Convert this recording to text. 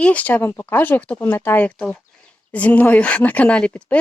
І ще вам покажу, хто пам'ятає, хто зі мною на каналі підписаний.